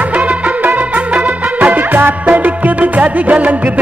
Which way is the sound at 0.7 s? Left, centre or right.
Right.